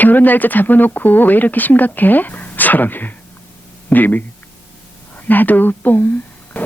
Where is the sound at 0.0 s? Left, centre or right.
Left.